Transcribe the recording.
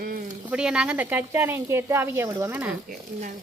இப்படியே நாங்கள் இந்த கச்சானையும் சேர்த்து அவிய விடுவோம். என்ன? ஓகே. இந்தாங்க.